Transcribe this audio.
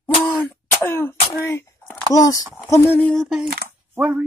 1, 2, 3. Lost the money in the bank. Where